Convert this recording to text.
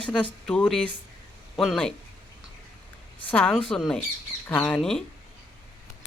Stories ఉన్నాయి, songs ఉన్నాయి, కానీ.